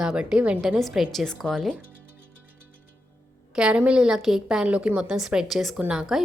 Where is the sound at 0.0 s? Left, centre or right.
Centre.